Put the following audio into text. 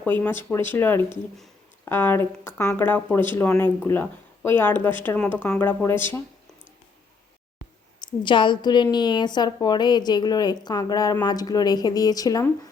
কই মাছ পড়েছিল আর কি, আর কাঁকড়া পড়েছিল অনেকগুলো, ওই 8-10টার মতো কাঁকড়া পড়েছে। জাল তুলে নিয়ে আসার পরে যেগুলো কাঁকড়া আর মাছগুলো রেখে দিয়েছিলাম।